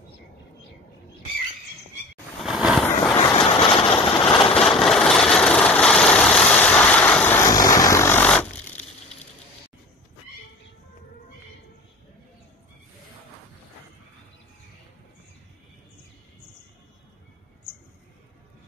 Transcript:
(no speech)